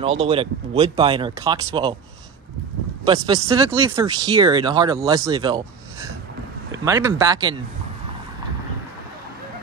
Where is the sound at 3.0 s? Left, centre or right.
Centre.